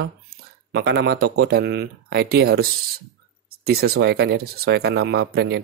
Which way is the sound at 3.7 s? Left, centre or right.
Right.